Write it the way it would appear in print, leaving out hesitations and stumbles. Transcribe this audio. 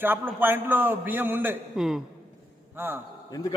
షాప్లో పాయింట్లో బియ్యం ఉండే. ఎందుకు?